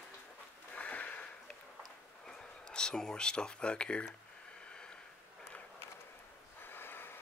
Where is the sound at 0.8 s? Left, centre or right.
Left.